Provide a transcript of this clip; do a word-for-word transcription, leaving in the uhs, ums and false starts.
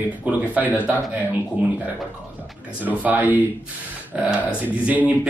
Quello che fai in realtà è un comunicare qualcosa, perché se lo fai, eh, se disegni.